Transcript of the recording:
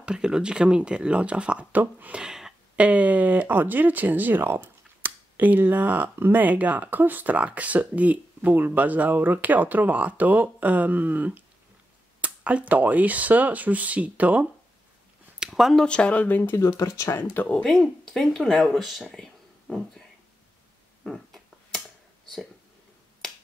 Perché logicamente l'ho già fatto. E oggi recensirò il Mega Construx di Bulbasaur che ho trovato al Toys sul sito quando c'era il 22%, oh, 21,6 euro. Ok. Sì.